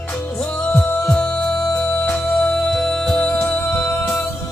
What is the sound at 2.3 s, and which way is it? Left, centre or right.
Music, centre.